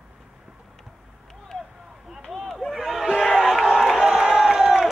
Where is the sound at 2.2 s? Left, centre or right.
Centre.